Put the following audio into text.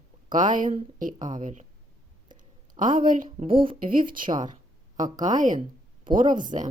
Каїн і Авель. Авель був вівчар, а Каїн порав землю.